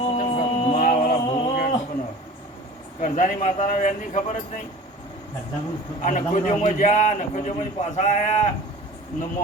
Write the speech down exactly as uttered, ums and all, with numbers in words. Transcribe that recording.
માં વાળા ભોગો કે ખબર ન હોય. કરજાની માતાના વેણની ખબર જ નહીં. આ નખોદીઓમાં જ્યાં નખોદીઓમાં પાછા આયા.